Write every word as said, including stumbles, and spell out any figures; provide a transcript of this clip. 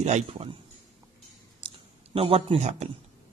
Right one. Now what will happen?